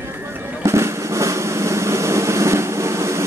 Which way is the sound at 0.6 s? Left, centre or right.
Right.